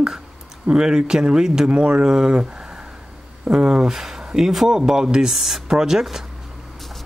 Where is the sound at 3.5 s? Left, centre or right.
Centre.